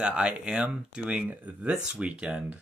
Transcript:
That I am doing this weekend.